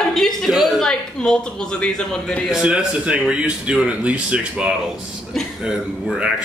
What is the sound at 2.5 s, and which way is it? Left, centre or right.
Speech, centre.